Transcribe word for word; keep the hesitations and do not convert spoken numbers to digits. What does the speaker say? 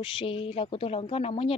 Xì là của tôi lòng con nó mới.